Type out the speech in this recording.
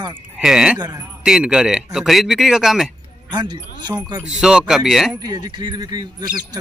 है, 3 घर है। तो खरीद बिक्री का काम है? हाँ जी, शौक का भी। शौक का भी है। शौक ही है जी, खरीद बिक्री वैसे।